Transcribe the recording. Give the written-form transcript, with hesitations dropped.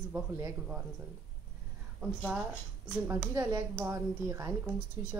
Woche leer geworden sind. Und zwar sind mal wieder leer geworden die Reinigungstücher.